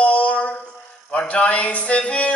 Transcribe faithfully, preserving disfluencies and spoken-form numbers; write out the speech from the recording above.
But I.